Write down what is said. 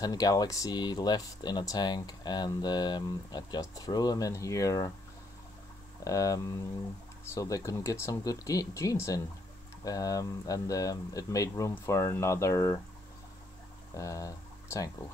10 Galaxy left in a tank, and I just threw them in here so they couldn't get some good genes in, and it made room for another tank. Oh,